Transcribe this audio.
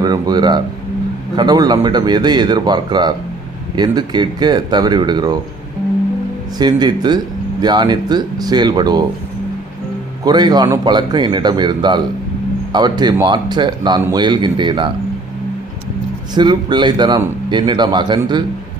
விரும்புகிறார்? கடவுள் நம்மிடம் எதை எதிர்பார்க்கிறார் என்று கேட்க தவறிவிடுகிறோம். சிந்தித்து தியானித்து செயல்படுவோம். குறை காணும் பழக்கம் என்னிடம் இருந்தால் அவற்றை மாற்ற நான் முயல்கின்றேனா? சிறு பிள்ளைத்தனம் என்னிடம் அகன்று.